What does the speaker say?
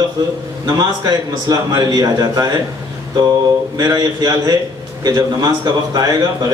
नमाज का एक मसला हमारे लिए आ जाता है, तो मेरा ये ख्याल है कि जब नमाज का वक्त आएगा।